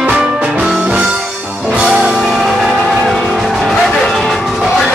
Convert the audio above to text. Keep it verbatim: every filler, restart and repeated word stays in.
Thank you.